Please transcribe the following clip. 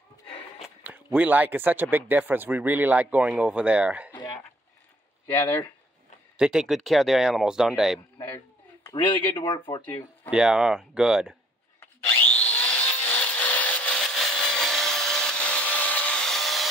We like, it's such a big difference. We really like going over there. Yeah. Yeah, They take good care of their animals, don't they? They're really good to work for, too. Yeah, good.